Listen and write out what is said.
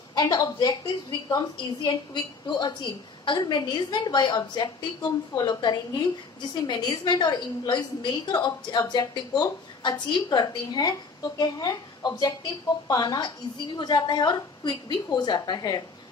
And the objective becomes easy and quick to achieve. अगर management by objective को हम follow करेंगे, जिसे मैनेजमेंट और एम्प्लॉयज मिलकर ऑब्जेक्टिव को अचीव करते हैं, तो क्या है, ऑब्जेक्टिव को पाना इजी भी हो जाता है और क्विक भी हो जाता है।